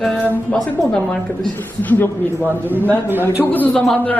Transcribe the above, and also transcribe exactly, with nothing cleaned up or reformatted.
Ee, basketboldan mı arkadaşız? Yok Mihriban'cığım. Nereden arkadaşız? Çok uzun zamandır.